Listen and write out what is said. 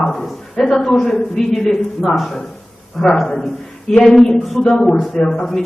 Адрес. Это тоже видели наши граждане. И они с удовольствием отмечали.